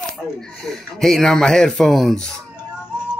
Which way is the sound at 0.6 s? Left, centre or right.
Centre.